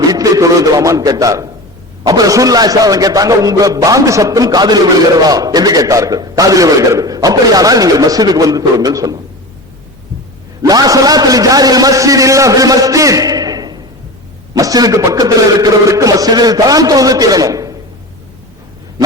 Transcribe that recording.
வீட்டிலே தொழுகலாமான்னு கேட்டார். அப்ப ரசூலுல்லாஹி ஸல்லல்லாஹு அலைஹி கேட்டாங்க, உங்க பாங்கு சத்தம் காதில் விழுகிறதா என்று கேட்டார்கள். காதில் விழுகிறது. அப்படியானால் நீங்கள் மஸ்ஜிதுக்கு வந்து தொழுங்கள் சொன்னாங்க. லா ஸலாத்து லிஜாரில் மஸ்ஜித் இல்லா ஃபில் மஸ்ஜித். மஸ்ஜிதுக்கு பக்கத்தில் இருக்கிறவருக்கு மஸ்ஜிதில் தான் தொழுது தீரணும்.